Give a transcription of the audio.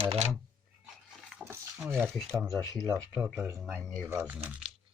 No jakiś tam zasilacz, to jest najmniej ważne.